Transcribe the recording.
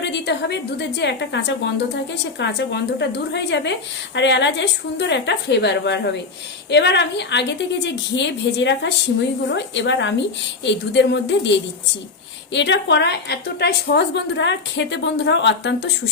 দিতে হবে। দুধের যে একটা কাঁচা গন্ধ থাকে সে কাঁচা গন্ধটা দূর হয়ে যাবে আর এলাচের সুন্দর একটা ফ্লেভার বার হবে। এবার আমি আগে থেকে যে ঘিয়ে ভেজে রাখা সিমুইগুলো এবার আমি এই দুধের মধ্যে দিয়ে দিচ্ছি। এটা করা এতটাই সহজ বন্ধুরা, খেতে বন্ধুরা অত্যন্ত।